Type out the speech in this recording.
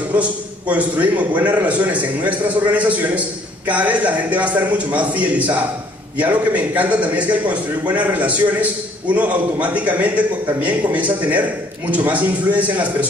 Nosotros construimos buenas relaciones en nuestras organizaciones, cada vez la gente va a estar mucho más fidelizada. Y algo que me encanta también es que al construir buenas relaciones, uno automáticamente también comienza a tener mucho más influencia en las personas.